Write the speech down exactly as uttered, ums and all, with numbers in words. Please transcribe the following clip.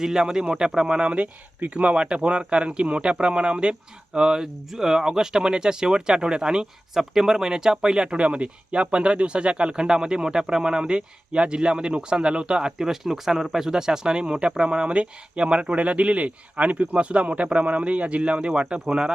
जिल्ह्यामध्ये मोठ्या प्रमाणामध्ये पीक विमा वाटप होणार, कारण की मोठ्या प्रमाणामध्ये ऑगस्ट महिन्याच्या शेवटच्या आठवड्यात आणि सप्टेंबर महिन्याच्या पहिल्या आठवड्यामध्ये या पंधरा दिवसाच्या कालखंडामध्ये मोठ्या प्रमाणामध्ये या जिल्ह्यामध्ये नुकसान झालं होतं. अतिवृष्टी नुकसान भरपाईसुद्धा शासनाने मोठ्या प्रमाणामध्ये या मराठवाड्याला दिलेली आहे आणि पीक विमासुद्धा मोठ्या प्रमाणामध्ये या जिल्ह्यामध्ये वाटप होणार.